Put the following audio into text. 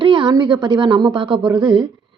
இன்றைய ஆன்மீக பதிவாக நம்ம பார்க்க போகிறது